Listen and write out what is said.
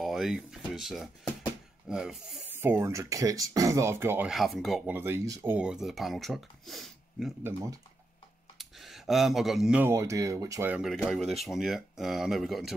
because 400 kits that I've got, I haven't got one of these or the panel truck. No, never mind. I've got no idea which way I'm going to go with this one yet. I know we've got until